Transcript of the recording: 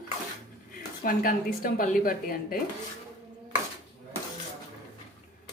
మనకి అంత ఇష్టం పల్లి పట్టి అంటే.